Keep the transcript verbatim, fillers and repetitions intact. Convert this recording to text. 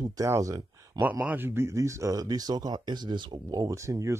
two thousand. Mind you, these, uh, these so-called incidents over ten years.